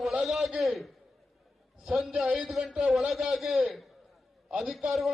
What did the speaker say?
ಒಳಗಾಗಿ, ಸಂಜೆ 5 ಗಂಟೆ ಒಳಗಾಗಿ ಅಧಿಕಾರಿಗಳು.